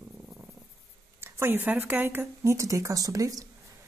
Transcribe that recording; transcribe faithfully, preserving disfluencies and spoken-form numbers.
van je verf kijken. Niet te dik alstublieft.